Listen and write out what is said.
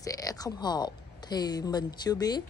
Sẽ không hột thì mình chưa biết.